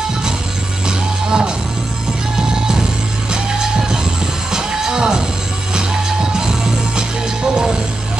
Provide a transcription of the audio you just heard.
2, 3, 4.